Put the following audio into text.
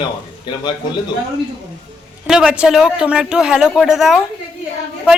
Hello বাচ্চা লোক, তোমরা একটু হ্যালো করে দাও।